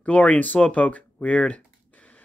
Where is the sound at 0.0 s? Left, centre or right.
Left.